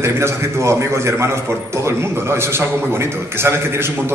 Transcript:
Terminas haciendo amigos y hermanos por todo el mundo, ¿no? Eso es algo muy bonito, que sabes que tienes un montón.